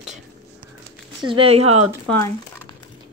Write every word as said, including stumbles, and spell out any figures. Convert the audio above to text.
This is very hard to find.